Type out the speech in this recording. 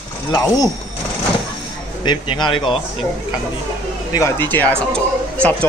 扭，你影下呢個，影近啲。呢個係 DJI 十軸，十軸。